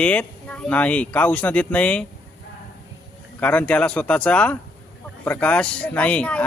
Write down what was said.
देत नाही. का उष्णता देत नाही? कारण त्याला स्वतःचा प्रकाश नाही.